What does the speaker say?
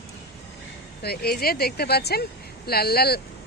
তো এই যে দেখতে পাচ্ছেন লাল লাল।